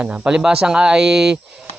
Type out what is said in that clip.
Palibasa nga ay.